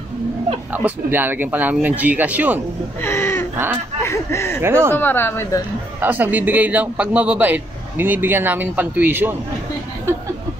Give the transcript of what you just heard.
Tapos nilalagyan pa namin ng GCash yun. Ha? Ganon. Ito marami doon. Tapos nagbibigay lang, pag mababait, binibigyan namin pan-tuition.